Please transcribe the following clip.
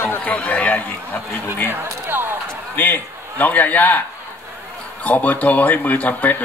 โอเคยาย่ายิงครับนี่ดูนี้ นี่น้องยาย่า ขอเบอร์โทรให้มือทำเป็ด.